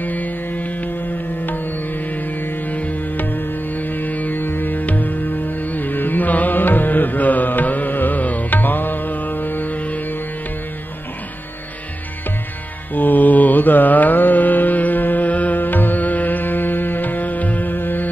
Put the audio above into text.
Na da pa O da.